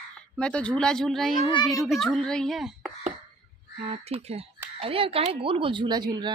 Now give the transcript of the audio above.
मैं तो झूला झूल रही हूँ, बीरू भी झूल रही है। हाँ ठीक है। अरे यार काहे गोल गोल झूला झूल रहा है।